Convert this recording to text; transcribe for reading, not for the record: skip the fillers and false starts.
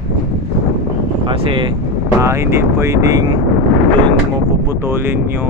Kasi hindi pwedeng doon mo puputulin yung